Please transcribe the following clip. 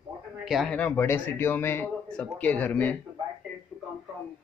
क्या है ना, बड़े सिटियों में सबके घर में।